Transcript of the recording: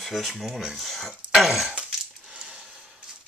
First morning.